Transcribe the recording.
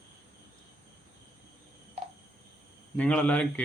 നിങ്ങളെല്ലാവരും.